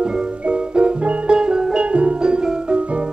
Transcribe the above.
(no speech)